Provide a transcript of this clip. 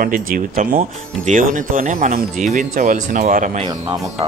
జీవితము దేవునితోనే మనం జీవించవలసిన వారమై ఉన్నాము.